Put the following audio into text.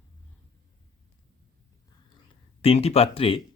তিনটি পাত্রে।